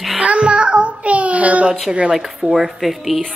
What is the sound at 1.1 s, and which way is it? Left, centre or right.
Speech, right.